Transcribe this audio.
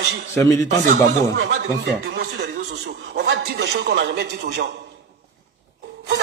C'est militant de Gbagbo. Hein. On va des démons sur les réseaux sociaux. On va dire des choses qu'on n'a jamais dites aux gens.